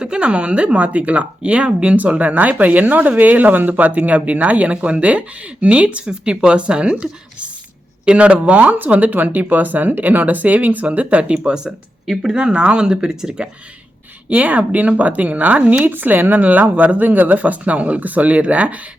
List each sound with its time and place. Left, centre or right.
0.0 s speech: right
14.3 s speech: right